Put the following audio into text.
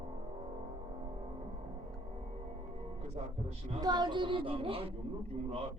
Kız arkadaşına laf atan Gördüğünüz gibi. adamla yumruk yumruğa.